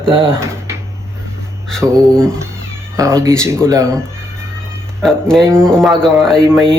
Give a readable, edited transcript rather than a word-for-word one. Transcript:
So, kakagising ko lang. At ngayong umaga nga ay may